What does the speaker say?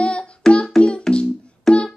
Rock you, rock.